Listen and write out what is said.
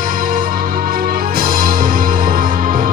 (no speech)